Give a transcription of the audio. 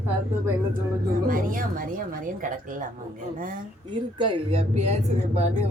அடுத்த பையனை சொல்ல சொல்லுங்க. மரியா மரியா மரியம் கிடக்கலாமாங்க. இருக்கா இல்லையா? பேசுறேன்.